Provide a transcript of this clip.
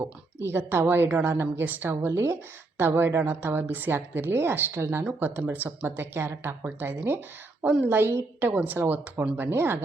ಈಗ ತವ ಇಡೋಣ ನಮಗೆ ಸ್ಟವ್ವಲ್ಲಿ ತವ ಇಡೋಣ. ತವ ಬಿಸಿ ಆಗ್ತಿರಲಿ. ಅಷ್ಟರಲ್ಲಿ ನಾನು ಕೊತ್ತಂಬರಿ ಸೊಪ್ಪು ಮತ್ತು ಕ್ಯಾರೆಟ್ ಹಾಕ್ಕೊಳ್ತಾ ಇದ್ದೀನಿ. ಒಂದು ಲೈಟಾಗಿ ಒಂದು ಸಲ ಒತ್ಕೊಂಡು ಬನ್ನಿ ಆಗ.